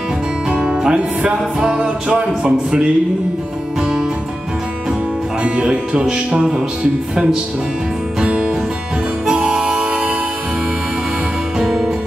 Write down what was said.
Ein Fernfahrer träumt vom Fliegen, ein Direktor starrt aus dem Fenster.